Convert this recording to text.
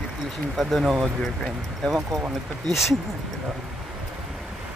Fishing pa doon, oh, girlfriend. Ewan ko kung nagpa-fishing na. Pero